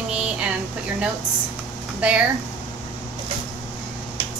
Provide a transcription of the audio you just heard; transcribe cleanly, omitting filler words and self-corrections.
And put your notes there.